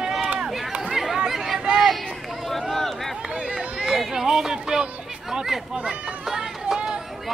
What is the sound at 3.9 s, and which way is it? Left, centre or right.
Chatter, centre.